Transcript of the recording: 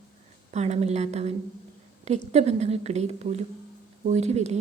പണമില്ലാത്തവൻ രക്തബന്ധങ്ങൾക്കിടയിൽ പോലും ഒരു വിലയും.